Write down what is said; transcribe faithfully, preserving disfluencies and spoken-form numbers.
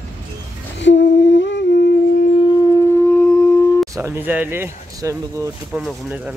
सो हामी चाहिँ अहिले स्वयम्भूको टुप्पोमा घुम्न जान।